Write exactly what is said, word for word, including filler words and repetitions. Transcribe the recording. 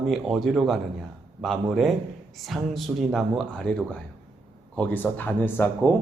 어디로 가느냐? 마므레 상수리 나무 아래로 가요. 거기서 단을 쌓고.